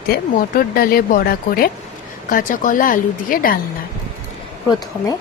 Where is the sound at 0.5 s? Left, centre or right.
Left.